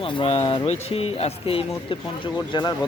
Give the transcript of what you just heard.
আমরা রয়েছি আজকে এই মুহূর্তে পঞ্চগড় জেলার।